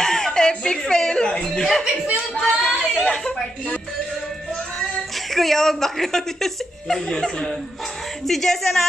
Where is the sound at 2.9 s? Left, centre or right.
Centre.